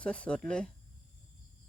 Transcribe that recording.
สดๆเลย